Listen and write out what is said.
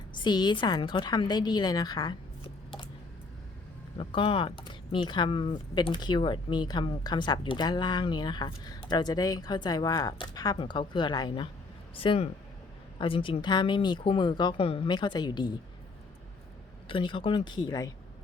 สีสันเขาทำได้ดีเลยนะคะ แล้วก็มีคำเป็น keyword มีคำศัพท์อยู่ด้านล่างนี้นะคะ เราจะได้เข้าใจว่าภาพของเขาคืออะไรเนาะ ซึ่งเอาจริงๆ ถ้าไม่มีคู่มือก็คงไม่เข้าใจอยู่ดี ตัวนี้เขากำลังขี่อะไร